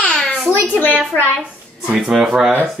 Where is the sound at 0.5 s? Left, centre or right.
Left.